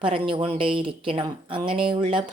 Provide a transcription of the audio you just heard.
പറഞ്ഞുകൊണ്ടേയിരിക്കണം. അങ്ങനെയുള്ള.